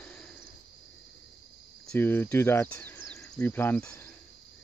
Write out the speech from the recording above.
To do that replant.